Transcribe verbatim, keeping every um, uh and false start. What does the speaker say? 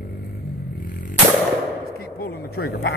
Just keep pulling the trigger.